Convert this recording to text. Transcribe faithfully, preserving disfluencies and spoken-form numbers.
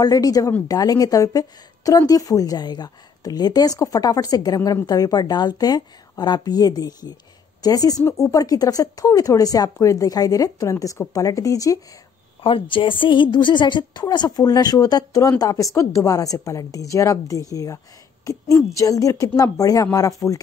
Already जब हम डालेंगे तवे पे तुरंत ये फूल जाएगा। तो लेते हैं इसको फटाफट से गरम गरम तवे पर डालते हैं और आप ये देखिए जैसे इसमें ऊपर की तरफ से थोड़े थोड़े से आपको ये दिखाई दे रहे हैं, तुरंत इसको पलट दीजिए। और जैसे ही दूसरी साइड से थोड़ा सा फूलना शुरू होता है तुरंत आप इसको दोबारा से पलट दीजिए। और अब देखिएगा कितनी जल्दी और कितना बढ़िया हमारा फूल।